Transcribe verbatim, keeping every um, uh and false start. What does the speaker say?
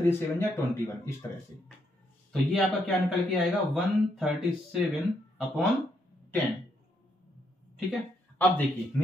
Three seven या twenty one, इस तरह से। तो ये आपका क्या निकल के आएगा, one thirty seven upon ten, ठीक है। अब देखिए।